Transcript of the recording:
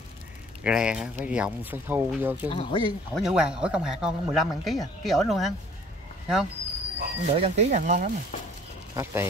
Rè phải rộng phải thu vô chứ. Ăn ổi đi, ổi nữ hoàng, ổi không hạt ngon, 15 ngàn ký à, ký ổi luôn ăn. Thấy không? Ăn được cho ký là ngon lắm rồi. Hết tiền.